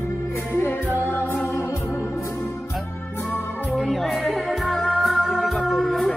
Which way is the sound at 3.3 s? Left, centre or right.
Left.